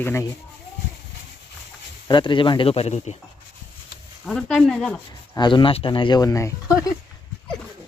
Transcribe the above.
की नाही? रात्रीचे भांडे दुपारी धुते. अजून टाइम नाही झाला. अजून नाश्ता नाही, जेवण नाही.